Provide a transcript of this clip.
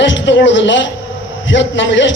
Rest ತಗೊಳ್ಳೋದಿಲ್ಲ. ನಮಗೆ ಎಷ್ಟು.